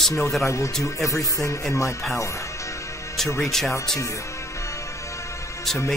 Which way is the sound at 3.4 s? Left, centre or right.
Centre.